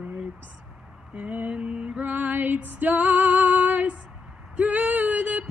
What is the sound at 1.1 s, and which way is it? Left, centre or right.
Female singing, right.